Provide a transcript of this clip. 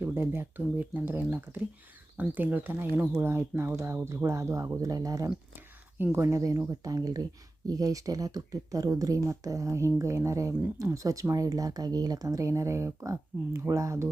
ಡಬ್ಬ್ಯಾಗ ತುಂಬಿ ಇಟ್ನಂದ್ರೆ ಏನಾಕತ್ರಿ, ಒಂದು ತಿಂಗಳ ತನಕ ಏನೂ ಹುಳ ಇದನ್ನ ಆಗೋದಿಲ್ಲ, ಹುಳ ಅದು ಆಗೋದಿಲ್ಲ. ಎಲ್ಲಾರ ಹಿಂಗೆ ಗೊಣ್ಣೆದು ಏನೂ ಗಟ್ಟಂಗಿಲ್ಲ ರೀ. ಈಗ ಇಷ್ಟೆಲ್ಲ ತುಟ್ಟಿ ತರೋದ್ರಿ ಮತ್ತು ಹಿಂಗೆ ಏನಾರೇ ಸ್ವಚ್ಛ ಮಾಡಿ ಇಡ್ಲಾಕಾಗಿ ಇಲ್ಲತ್ತಂದ್ರೆ ಏನಾರೇ ಹುಳ ಅದು.